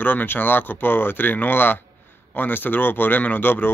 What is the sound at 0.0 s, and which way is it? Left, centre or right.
Speech, left.